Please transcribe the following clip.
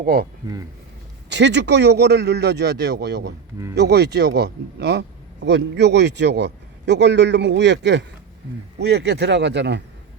요거. 제주 거 요거를 눌러줘야 돼. 요거. 요거 있지, 요거. 어? 요거 있지, 요거. 요걸 누르면 위에 게 들어가잖아.